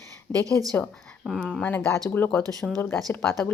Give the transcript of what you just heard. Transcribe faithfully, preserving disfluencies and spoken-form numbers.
দেখেছো মানে গাছগুলো কত সুন্দর, গাছের পাতাগুলো।